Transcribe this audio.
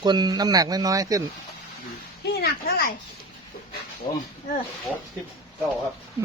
คนน้ำหนักน้อยๆขึ้น พี่หนักเท่าไหร่ ผม เออ 69ครับ